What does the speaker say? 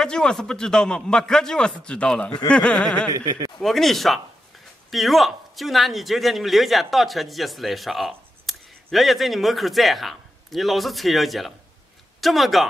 格局我是不知道吗？没格局我是知道了。我跟你说，比如就拿你今天你们邻家倒车这件事来说啊，人家在你门口站哈，你老是催人家了，这么个。